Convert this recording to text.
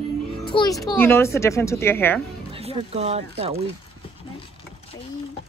Toys, toys. You notice the difference with your hair? I forgot that we.